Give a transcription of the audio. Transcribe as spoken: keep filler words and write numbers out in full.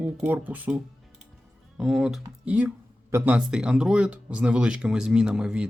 Корпусу. От. І п'ятнадцятий Android з невеличкими змінами від.